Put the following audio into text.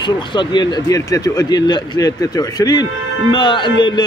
رخصه ديال 23 ما.